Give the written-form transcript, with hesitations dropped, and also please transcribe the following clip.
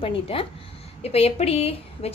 பண்ணிட்டேன். இப்போ எப்படி